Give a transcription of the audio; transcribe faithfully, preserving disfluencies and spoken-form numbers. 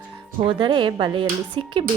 ಹೋದರೆ ಬಲೆಯಲ್ಲಿ ಸಿಕ್ಕಿ.